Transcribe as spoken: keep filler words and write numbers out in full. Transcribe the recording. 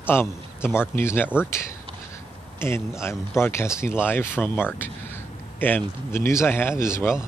Um, the Mark News Network, and I'm broadcasting live from Mark. And the news I have is, well,